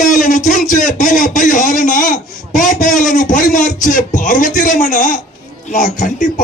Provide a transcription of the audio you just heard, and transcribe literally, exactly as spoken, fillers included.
త్రుంచే భవ భయహరణ, పాపాలను పరిమార్చే పార్వతి రమణ, నా కంటి.